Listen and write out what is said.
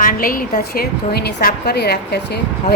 પાન લઈ લીધા છે, ધોઈને સાફ કરી રાખ્યા છે. હવે.